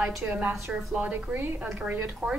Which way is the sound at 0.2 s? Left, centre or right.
Right.